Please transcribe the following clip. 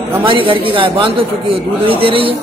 हमारी घर की गाय बांध तो चुकी है, दूध नहीं दे रही है।